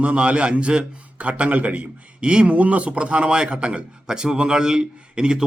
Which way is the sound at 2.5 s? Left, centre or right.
Right.